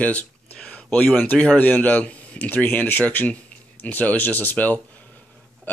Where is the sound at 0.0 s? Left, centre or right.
Centre.